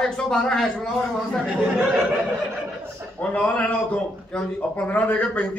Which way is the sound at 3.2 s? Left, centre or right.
Centre.